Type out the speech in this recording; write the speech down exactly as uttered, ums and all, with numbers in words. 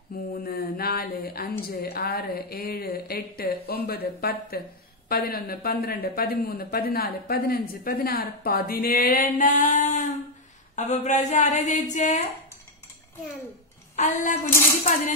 മൂന്ന്, നാല്, അഞ്ച്, ആറ്, ഏഴ്, എട്ട്, ഒമ്പത്, പത്ത്, പതിനൊന്ന്, പന്ത്രണ്ട്, പതിമൂന്ന്, പതിനാല്, പതിനഞ്ച്, പതിനാറ്, പതിനേഴെണ്ണം. അപ്പൊ പ്രാവശ്യം ആരാ ജയിച്ചേ? അല്ല, കുഞ്ഞുമേരി പതിനഞ്ച്.